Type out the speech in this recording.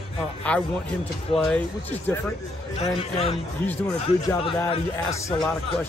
I want him to play, which is different. And he's doing a good job of that. He asks a lot of questions.